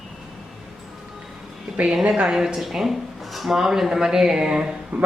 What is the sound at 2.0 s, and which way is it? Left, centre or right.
Speech, right.